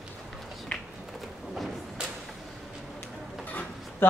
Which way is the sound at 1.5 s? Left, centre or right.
Centre.